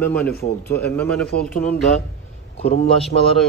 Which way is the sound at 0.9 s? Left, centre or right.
Centre.